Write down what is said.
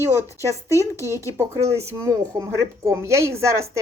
І от частинки, які покрились мохом, грибком, я їх зараз теж